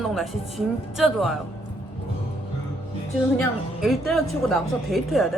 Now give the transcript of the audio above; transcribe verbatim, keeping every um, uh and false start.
날씨 진짜 좋아요. 지금 그냥 일 때려치고 나가서 데이트해야 돼.